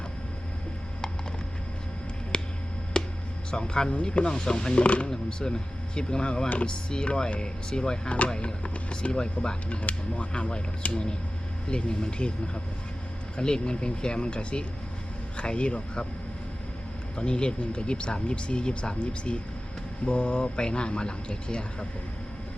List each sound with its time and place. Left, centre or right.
2.3 s a sound: left
2.9 s music: left
3.5 s speech: left
5.1 s speech: centre
13.3 s speech: left
17.2 s speech: left